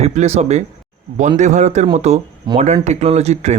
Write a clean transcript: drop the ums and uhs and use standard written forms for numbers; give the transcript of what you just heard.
Replace হবে বন্দে ভারতের মতো modern technology train.